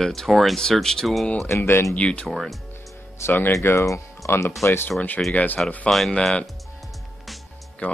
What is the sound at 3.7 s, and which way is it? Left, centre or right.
Speech, left.